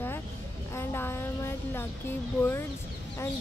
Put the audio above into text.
And I am at Lucky Birds and.